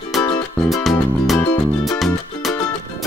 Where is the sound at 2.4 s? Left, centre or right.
Centre.